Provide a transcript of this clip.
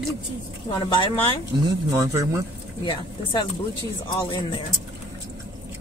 You want to buy mine? Mm-hmm. You want to take one? Yeah, this has blue cheese all in there.